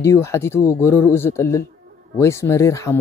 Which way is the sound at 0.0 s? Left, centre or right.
Centre.